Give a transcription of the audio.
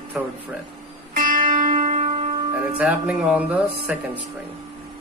Third fret. And it's happening on the second string.